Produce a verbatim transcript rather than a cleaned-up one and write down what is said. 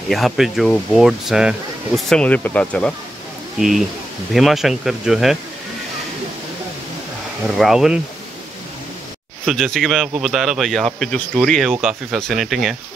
यहाँ पे जो बोर्ड्स हैं उससे मुझे पता चला कि भीमाशंकर जो है रावण। तो जैसे कि मैं आपको बता रहा था, यहाँ पे जो स्टोरी है वो काफ़ी फैसिनेटिंग है।